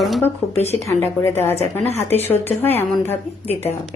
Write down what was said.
গরম বা খুব বেশি ঠান্ডা করে দেওয়া যাবে না, হাতে সহ্য হয় এমনভাবে দিতে হবে।